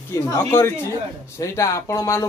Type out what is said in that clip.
କି ନ କରିଛି, ସେଇଟା ଆପଣମାନଙ୍କୁ।